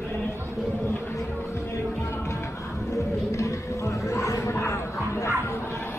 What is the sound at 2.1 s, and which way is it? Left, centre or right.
Music, left.